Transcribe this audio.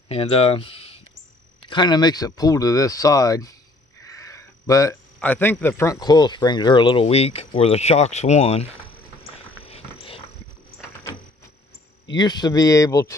And kind of makes it pull to this side. But I think the front coil springs are a little weak, or the shocks one. Used to be able